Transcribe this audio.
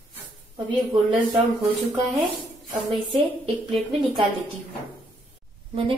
अब ये golden brown हो चुका है। अब मैं इसे एक प्लेट में निकाल लेती हूँ। मैंने।